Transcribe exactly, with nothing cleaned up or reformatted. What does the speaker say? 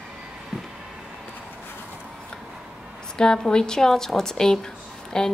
Skype, WeChat, WhatsApp, and.